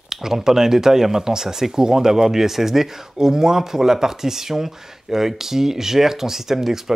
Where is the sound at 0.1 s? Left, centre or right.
Centre.